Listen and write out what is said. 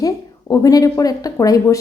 ওভেনের উপর একটা কড়াই বসিয়ে।